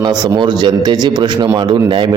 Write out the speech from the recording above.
समोर जनतेचे प्रश्न मांडून न्याय.